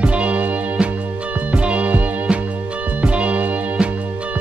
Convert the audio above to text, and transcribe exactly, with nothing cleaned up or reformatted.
(no speech)